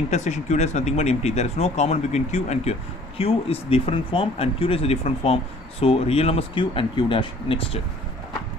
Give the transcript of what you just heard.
Intersection Q dash is nothing but empty. There is no common between Q and Q. Q is different form and Q dash is a different form. So real numbers Q and Q dash. Next.